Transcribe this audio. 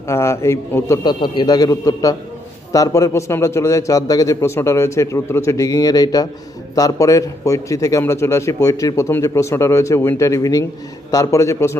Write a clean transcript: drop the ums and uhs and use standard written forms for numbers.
এই উত্তরটা, অর্থাৎ এ দাগের উত্তরটা। তারপরের প্রশ্ন আমরা চলে যাই, চার দাগে যে প্রশ্নটা রয়েছে, এটার উত্তর হচ্ছে ডিগিংয়ের এইটা। তারপরের পোয়েট্রি থেকে আমরা চলে আসি। পোয়েট্রির প্রথম যে প্রশ্নটা রয়েছে উইন্টার ইভিনিং। তারপরে যে প্রশ্ন।